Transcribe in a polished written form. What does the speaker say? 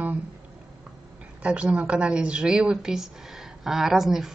Также на моем канале есть живопись, разные.